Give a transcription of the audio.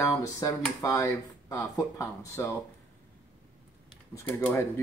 Down to 75 foot-pounds. So I'm just going to go ahead and do